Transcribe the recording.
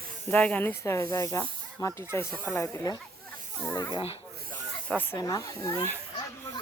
জায়গা নিচে জায়গা মাটি চাইছে ফেলাই দিলে, লেগে চাচ্ছে না। এই যে।